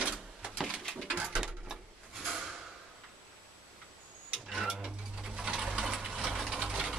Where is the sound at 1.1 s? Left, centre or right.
Centre.